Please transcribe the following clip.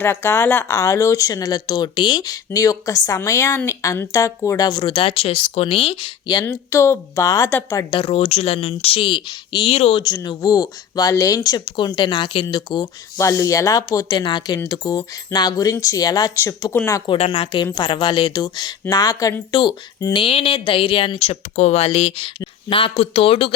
రకాల ఆలోచనలతోటి నీ యొక్క సమయాన్ని అంతా కూడా వృధా చేసుకొని ఎంతో బాధపడ్డ రోజుల నుంచి ఈరోజు నువ్వు వాళ్ళు ఏం చెప్పుకుంటే నాకెందుకు, వాళ్ళు ఎలా పోతే నాకెందుకు, నా గురించి ఎలా చెప్పుకున్నా కూడా నాకేం పర్వాలేదు, నాకంటూ నేనే ధైర్యాన్ని చెప్పుకోవాలి, నాకు తోడుగా.